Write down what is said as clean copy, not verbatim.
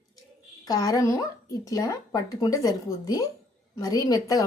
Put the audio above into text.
కారము ఇట్లా పట్టుకుంటే సరిపోద్ది, మరీ మెత్తగా.